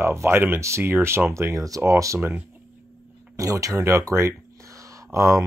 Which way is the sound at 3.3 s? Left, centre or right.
Right.